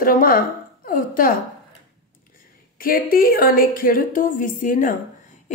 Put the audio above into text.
આવતા ખેતી અને ખેડૂતો વિશેના.